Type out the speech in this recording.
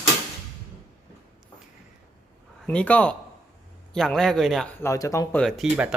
อันนี้ก็ อย่างแรกเลยเนี่ยเราจะต้องเปิดที่แบตเตอ